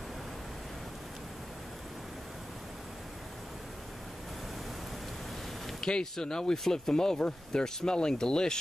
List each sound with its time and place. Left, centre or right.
5.7 s speech: centre
7.2 s speech: left